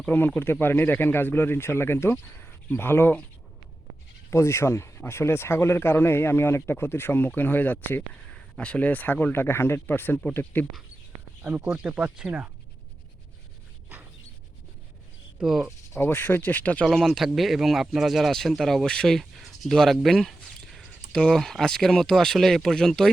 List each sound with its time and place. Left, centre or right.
0.1 s speech: left
4.3 s speech: left
8.3 s speech: centre
11.4 s speech: right
15.4 s speech: centre
15.9 s speech: left
16.8 s speech: centre